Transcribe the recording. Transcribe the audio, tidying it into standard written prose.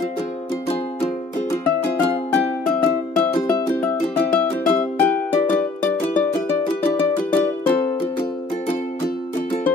(no speech)